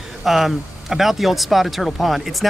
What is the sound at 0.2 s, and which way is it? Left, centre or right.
Speech, centre.